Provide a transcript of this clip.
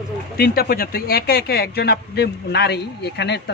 3টা পর্যন্ত একা একা একজন আপনি নারী এখানে।